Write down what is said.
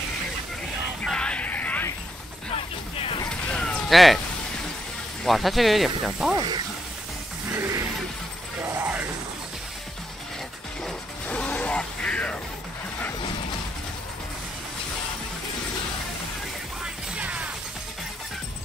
哎，哇，他这个有点不讲道理。